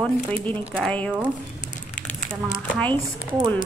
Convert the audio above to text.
Pwede ni kaayo sa mga high school.